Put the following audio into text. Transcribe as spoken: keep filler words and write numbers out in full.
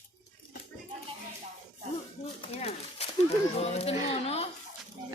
Ina. Boten ngono.